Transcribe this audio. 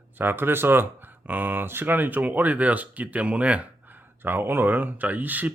자, 그래서 시간이 좀 오래되었기 때문에 자, 오늘 자,